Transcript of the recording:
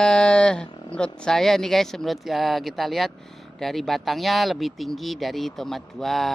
Menurut saya ini guys, menurut kita lihat dari batangnya lebih tinggi dari tomat buah.